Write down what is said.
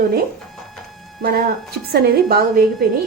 మన చిప్స్ అనేది బాగా వేగిపోయినాయి.